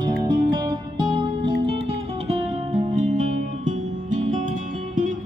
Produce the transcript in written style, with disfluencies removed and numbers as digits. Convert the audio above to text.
(no speech)